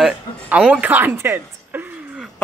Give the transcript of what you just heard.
I want content.